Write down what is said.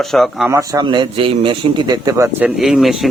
দর্শক, আমার সামনে যেই মেশিনটি দেখতে পাচ্ছেন, এই মেশিন।